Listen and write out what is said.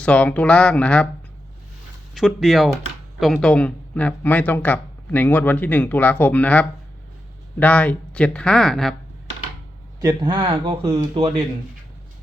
2 ตัวล่างนะครับ ชุดเดียวตรงๆนะครับไม่ต้องกลับในงวดวันที่ 1 ตุลาคมนะครับ ได้ 75 นะครับ 75 ก็คือตัวเด่น